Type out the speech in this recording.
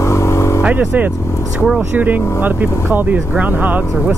I just say it's squirrel shooting. A lot of people call these groundhogs or